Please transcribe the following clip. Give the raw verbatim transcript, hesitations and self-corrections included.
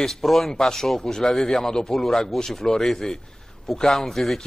Πρώην Πασόκους, δηλαδή Διαμαντοπούλου, Ραγκούση, Φλωρίδη, που κάνουν τη δική